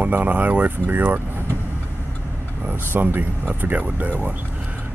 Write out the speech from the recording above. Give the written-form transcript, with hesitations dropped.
Down the highway from New York, Sunday, I forget what day it was.